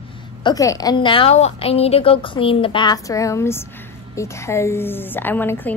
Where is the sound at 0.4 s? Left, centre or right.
Centre.